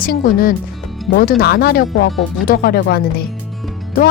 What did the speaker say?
친구는 뭐든 안 하려고 하고 묻어가려고 하는 애. 또